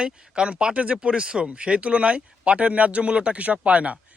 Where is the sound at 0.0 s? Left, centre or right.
Right.